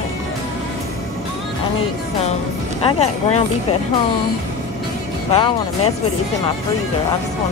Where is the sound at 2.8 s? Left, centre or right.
Centre.